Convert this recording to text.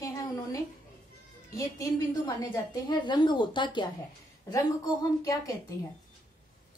हैं उन्होंने। ये तीन बिंदु माने जाते हैं। रंग होता क्या है, रंग को हम क्या कहते हैं?